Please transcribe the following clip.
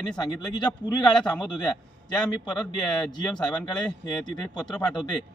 त्यांनी सांगितलं की ज्या पूर्वी गाड्या थांबत होत्या त्या मी परत GM साहेबांकडे तिथे पत्र पाठवते.